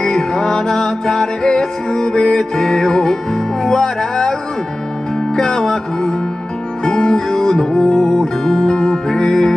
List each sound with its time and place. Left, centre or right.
0.0 s music: centre
2.5 s music: centre
5.3 s music: left
6.8 s music: centre